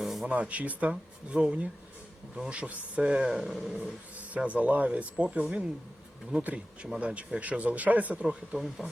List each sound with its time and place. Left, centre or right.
0.0 s a sound: centre
0.3 s speech: right
3.3 s speech: centre
4.4 s speech: right
8.5 s speech: centre